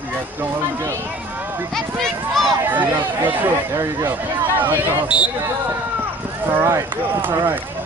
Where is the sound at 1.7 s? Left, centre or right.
Centre.